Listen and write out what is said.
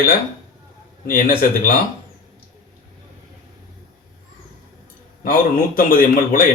கொஞ்சம் எண்ணெய் சேர்த்துக்கலாம். நான் ஒரு 150 ml போல்.